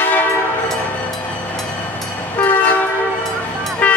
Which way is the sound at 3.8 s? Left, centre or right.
Left.